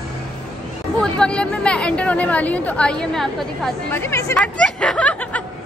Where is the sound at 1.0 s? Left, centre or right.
Centre.